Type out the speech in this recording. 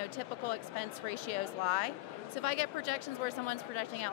typical expense ratios lie. So if I get projections where someone's projecting out